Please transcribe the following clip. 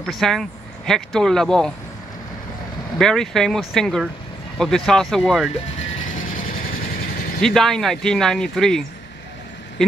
Represent Hector Lavoe, very famous singer of the salsa world. He died in 1993. In